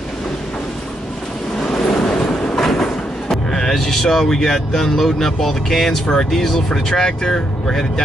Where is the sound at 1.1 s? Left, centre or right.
Centre.